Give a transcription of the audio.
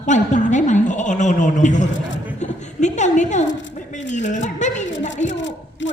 ปล่อยปลาได้ไหม อ๋อ no no no no. นิดนึงนิดนึง ไม่มีเลย ไม่มีอยู่นะอยู่หมด。